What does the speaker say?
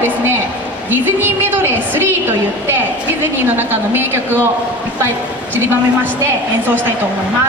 ですね、ディズニーメドレー3といって、ディズニーの中の名曲をいっぱい散りばめまして演奏したいと思います。